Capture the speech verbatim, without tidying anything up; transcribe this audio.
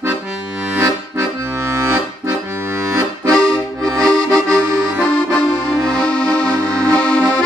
(no speech)